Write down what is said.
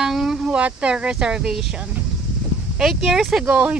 Water reservation. 8 years ago,